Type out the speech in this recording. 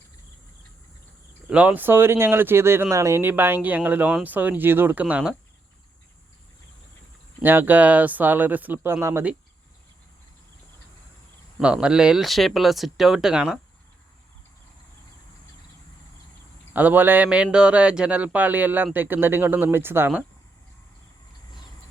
Loan സൗകര്യം ഞങ്ങൾ ചെയ്തു തരുന്നതാണ്. എനി ബാങ്ക് ഞങ്ങൾ ലോൺ സൗകര്യം ചെയ്തു കൊടുക്കുന്നതാണ്. ഞങ്ങൾക്ക് സാലറി സ്ലിപ്പ് തന്നാൽ മതി. നല്ല എൽ ഷേപ്പിലുള്ള സിറ്റ് ഔട്ട് കാണാം. അതുപോലെ മെയിൻ ഡോറ്, ജനൽപ്പാളിയെല്ലാം തെക്കും തടിയും കൊണ്ട് നിർമ്മിച്ചതാണ്.